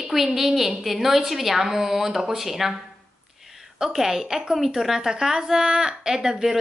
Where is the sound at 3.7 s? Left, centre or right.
Centre.